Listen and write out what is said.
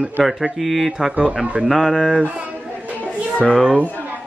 Our turkey taco empanadas. So